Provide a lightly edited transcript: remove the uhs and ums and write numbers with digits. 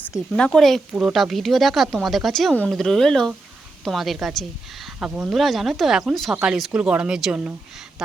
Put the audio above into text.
Skip না করে পুরোটা ভিডিও দেখা তোমাদের কাছে অনুরোধ রইল তোমাদের কাছে। আর বন্ধুরা জানো তো, এখন সকাল স্কুল গরমের জন্য।